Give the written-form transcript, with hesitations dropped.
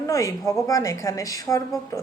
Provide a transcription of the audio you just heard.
ভগবান এখানে সর্বপ্রথম।